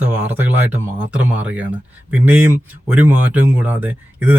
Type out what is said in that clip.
വാർത്തകളായിട്ട് മാത്രം മാറുകയാണ്. പിന്നെയും ഒരു മാറ്റവും കൂടാതെ ഇത്.